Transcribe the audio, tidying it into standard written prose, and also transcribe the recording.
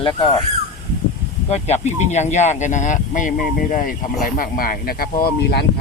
แล้วก็จับปิ้งปิ้งย่างย่างกันนะฮะไม่ได้ทำอะไรมากมายนะครับ เพราะว่ามีร้านค้า